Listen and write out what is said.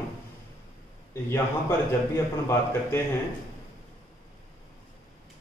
यहाँ पर जब भी अपन बात करते हैं।